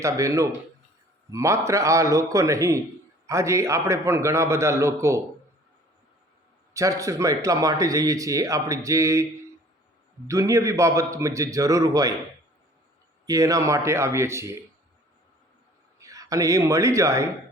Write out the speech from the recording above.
બહેનો, માત્ર આ લોકો નહીં, આજે આપણે પણ ઘણા બધા લોકો ચર્ચમાં એટલા માટે જઈએ છીએ, આપણી જે દુનિયાવી બાબતમાં જે જરૂર હોય એ એના માટે આવીએ છીએ અને એ મળી જાય.